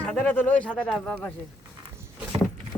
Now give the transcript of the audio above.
সাদাটা তোলো, ওই সাদাটা পাশে।